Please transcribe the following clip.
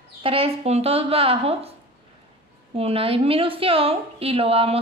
3 puntos bajos, una disminución y lo vamos